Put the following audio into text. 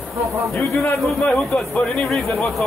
You do not move my hookahs for any reason whatsoever.